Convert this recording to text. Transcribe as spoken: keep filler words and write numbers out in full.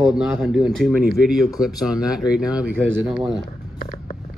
Holding off on doing too many video clips on that right now because I don't want to.